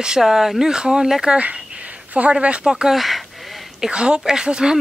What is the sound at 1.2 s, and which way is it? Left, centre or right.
Speech, right.